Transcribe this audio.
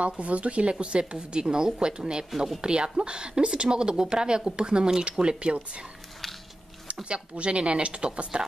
Малко въздух и леко се е повдигнало, което не е много приятно. Но мисля, че мога да го оправя, ако пъхна мъничко лепилце. От всяко положение не е нещо толкова страшно.